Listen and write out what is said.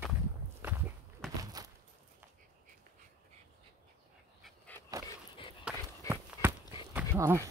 เอา